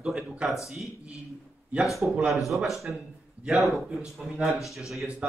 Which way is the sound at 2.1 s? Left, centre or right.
Centre.